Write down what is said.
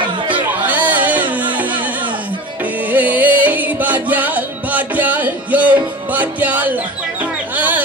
Hey, bad girl, yo, bad girl.